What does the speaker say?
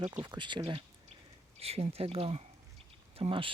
Roku w kościele świętego Tomasza.